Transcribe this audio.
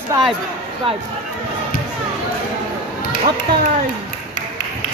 5, 5. Half time.